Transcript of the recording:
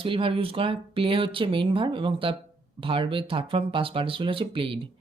Verb use করা হয়। Play হচ্ছে মেইন ভার্ব এবং তার ভার্বের third form past participle হচ্ছে প্লেইড।